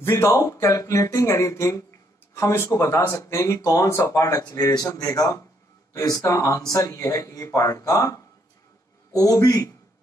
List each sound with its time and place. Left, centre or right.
0.0 s speech: left
3.3 s speech: left
3.9 s speech: left